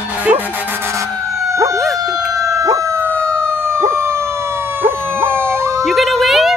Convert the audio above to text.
Look. You going to wave?